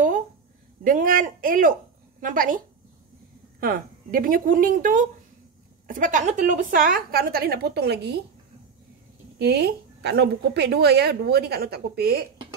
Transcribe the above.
Dengan elok. Nampak ni? Ha, dia punya kuning tu sebab Kak Noh telur besar, Kak Noh tak boleh nak potong lagi. Okey, Kak Noh kopek dua ya. Dua ni Kak Noh tak kopek.